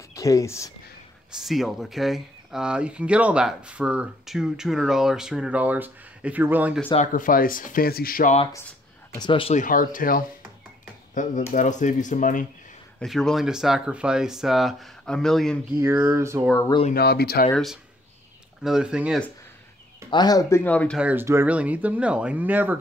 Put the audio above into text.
Case sealed, okay? You can get all that for $200, $300 if you're willing to sacrifice fancy shocks, especially hardtail. That'll save you some money. If you're willing to sacrifice a million gears or really knobby tires. Another thing is, I have big knobby tires. Do I really need them? No, I never